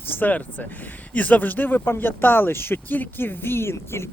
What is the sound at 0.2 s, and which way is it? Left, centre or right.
Speech, left.